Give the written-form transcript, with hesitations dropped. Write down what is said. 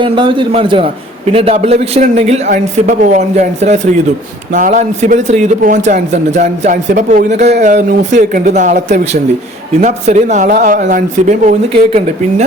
വേണ്ടെന്ന് തീരുമാനിച്ചതാണ്. പിന്നെ double eviction ഉണ്ടെങ്കിൽ അൻസിബ പോകാൻ ചാൻസ്, ശ്രീതു. നാളെ അൻസിബ ശ്രീതു പോകാൻ ചാൻസ് ഉണ്ട്. അൻസിബ പോയിന്നൊക്കെ ന്യൂസ് കേൾക്കുന്നുണ്ട് നാളത്തെ എവിക്ഷനിൽ. ഇന്ന് അപ്സരി, നാളെ അൻസിബയും പോയിന്ന് കേൾക്കുന്നുണ്ട്. പിന്നെ